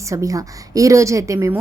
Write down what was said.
సబిహా. ఈరోజు అయితే మేము